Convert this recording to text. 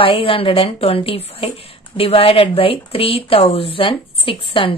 525 divided by 3600.